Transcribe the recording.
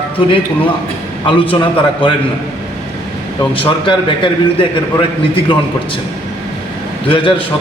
নিয়ে কোনো আলোচনা তারা করেন না এবং সরকার বেকার বিরুদ্ধে একের পর এক নীতি গ্রহণ করছেন। 2017।